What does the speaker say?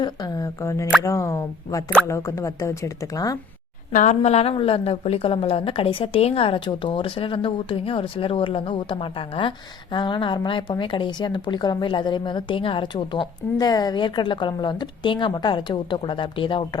கொஞ்சம் நேரம் வத்துற அளவுக்கு வந்து வற்ற வச்சு எடுத்துக்கலாம். நார்மலான உள்ள அந்த புளிக்குழம்புல வந்து கடைசியாக தேங்காய் அரைச்சி ஊற்றுவோம். ஒரு சிலர் வந்து ஊற்றுவீங்க, ஒரு சிலர் ஊரில் வந்து ஊற்ற மாட்டாங்க. நாங்களாம் நார்மலாக எப்போவுமே கடைசியாக அந்த புளிக்குழம்பு எல்லாத்துலேயுமே வந்து தேங்காய் அரைச்சி ஊற்றுவோம். இந்த வேர்க்கடலை குழம்புல வந்து தேங்காய் மட்டும் அரைச்சி ஊற்றக்கூடாது, அப்படியே தான் விட்டுறணும்.